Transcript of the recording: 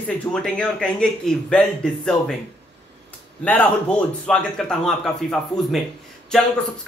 से झूम उठेंगे और कहेंगे कि वेल डिजर्विंग। मैं राहुल भोज स्वागत करता हूं आपका फीफा फूज में। चैनल को सब्सक्राइब।